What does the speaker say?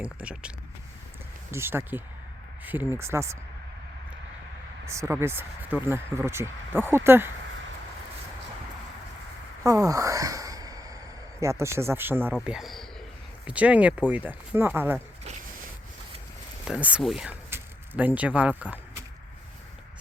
Piękne rzeczy. Dziś taki filmik z lasu. Surowiec wtórny wróci do huty. Och, ja to się zawsze narobię. Gdzie nie pójdę. No ale ten słój. Będzie walka.